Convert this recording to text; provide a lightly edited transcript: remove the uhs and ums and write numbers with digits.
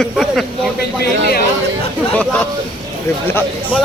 Yung Bilbili ah. Relax.